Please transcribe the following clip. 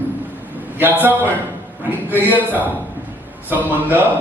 याचा पण आणि करिअरचा संबंध.